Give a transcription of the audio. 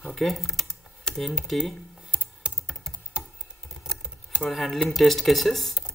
Okay, int t for handling test cases.